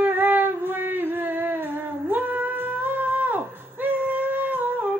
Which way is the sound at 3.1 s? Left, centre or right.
Right.